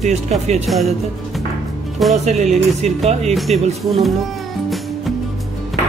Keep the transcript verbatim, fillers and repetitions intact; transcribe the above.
Test काफ़ी अच्छा आ जाता है। थोड़ा सा ले लेंगे सिरका, एक टेबल स्पून हम लोग।